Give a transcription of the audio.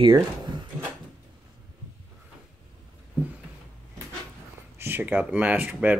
Here. Check out the master bed.